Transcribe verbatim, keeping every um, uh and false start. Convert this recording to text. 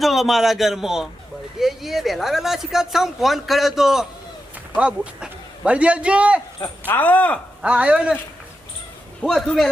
જો મારા ઘરમાં. બળદેવજીએ વહેલા વહેલા શિકાર સમ ફોન કર્યો તો. હા, બળદેવજી. આવો. હા, આવ્યો ને. હું હતું? વહેલા.